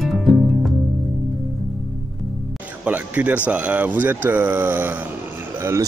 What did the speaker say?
Voilà, QDERSA, vous êtes le